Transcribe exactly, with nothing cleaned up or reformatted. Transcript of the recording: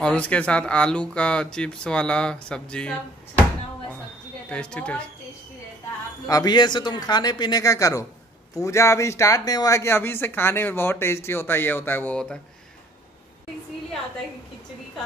और उसके साथ आलू का चिप्स वाला सब्जी, सब छाना हुआ सब्जी रहता है, टेस्टी टेस्टी टेस्टी रहता है। आप लोग अभी से तुम खाने पीने का करो, पूजा अभी स्टार्ट नहीं हुआ है कि अभी से खाने में बहुत टेस्टी होता है, ये होता है वो होता है। इसीलिए आता है कि खिचड़ी।